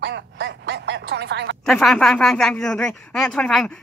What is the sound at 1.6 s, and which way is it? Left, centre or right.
A woman's voice, centre.